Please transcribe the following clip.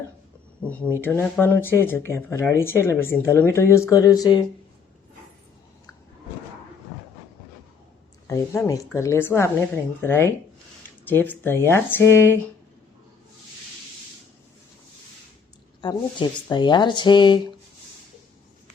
મીઠું નાખવાનું છે. જો કે આ ફરાળી છે એટલે આપણે સિંધાલું મીઠું યુઝ કર્યું છે. આ રીતના મિક્સ કરી લેશું. આપણે French fry chips તૈયાર છે. આપની ચિપ્સ તૈયાર છે.